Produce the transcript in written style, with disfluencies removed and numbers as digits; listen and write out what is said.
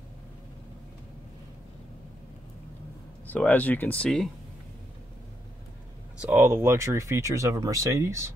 So as you can see, it's all the luxury features of a Mercedes.